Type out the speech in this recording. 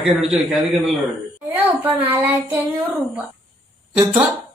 എന്നോട് ചോദിക്കാതിരിക്കണല്ലോ. അല്ല ഉപ്പ, 4500 രൂപ. എത്ര?